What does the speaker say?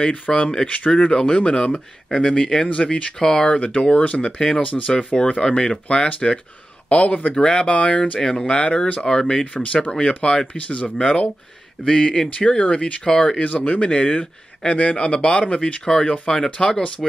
Made from extruded aluminum, and then the ends of each car, the doors and the panels and so forth, are made of plastic. All of the grab irons and ladders are made from separately applied pieces of metal. The interior of each car is illuminated, and then on the bottom of each car you'll find a toggle switch.